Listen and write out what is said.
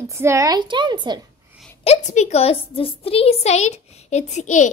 It's the right answer. It's because this three side, it's A.